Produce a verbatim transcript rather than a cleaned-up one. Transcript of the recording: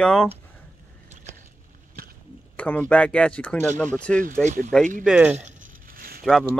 Y'all. Coming back at you, clean up number two, baby, baby. Driving.